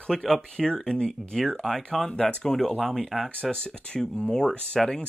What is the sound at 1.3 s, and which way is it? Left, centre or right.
Speech, centre.